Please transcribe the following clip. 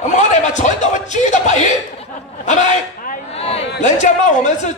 咁我哋咪蠢到個豬都不如，係咪？人家骂我们是。